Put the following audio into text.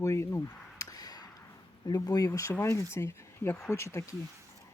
Ну, любої вишивальниці, як хоче, так і.